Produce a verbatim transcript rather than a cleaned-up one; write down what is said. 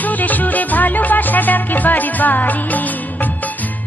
সুরে সুরে ভালোবাসা ডাকে বাড়ি বাড়ি।